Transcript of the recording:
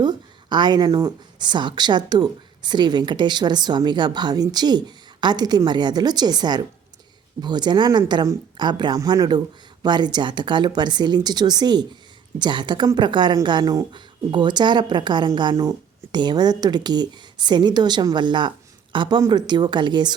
ఆయనను సాక్షాత్తు శ్రీ వెంకటేశ్వర స్వామిగా భావించి అతిథి మర్యాదలు చేశారు. భోజనానంతరం ఆ బ్రాహ్మణుడు వారి జాతకాలు పరిశీలించి చూసి జాతకం ప్రకారంగాను గోచార ప్రకారంగాను దేవదత్తుడికి శని దోషం వల్ల అపమృత్యువు కలిగే.